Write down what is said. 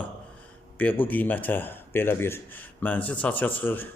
Bu qiymətə belə bir mənzil satışa çıxır.